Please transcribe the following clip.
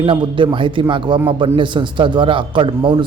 મુદ્દે માહિતી માંગવામાં બંને સંસ્થા દ્વારા અક્કડ મૌન.